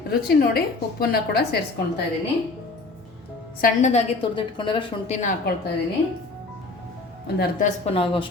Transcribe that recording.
ರುಚಿ ನೋಡಿ ಉಪ್ಪನ್ನು ಕೂಡ ಸೇರಿಸ್ಕೊಳ್ತಾ ಇದ್ದೀನಿ. ಸಣ್ಣದಾಗಿ ತುರಿದಿಟ್ಕೊಂಡಿರೋ ಶುಂಠಿನ ಹಾಕ್ಕೊಳ್ತಾ ಇದ್ದೀನಿ. ಒಂದು ಅರ್ಧ ಸ್ಪೂನ್ ಆಗೋಷ್ಟು.